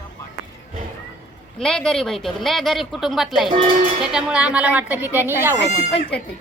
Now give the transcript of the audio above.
लय गरीब आहे ते, लय गरीब कुटुंबातला आहे, त्याच्यामुळे आम्हाला वाटतं की त्यांनी यावं म्हणून. पंचायत.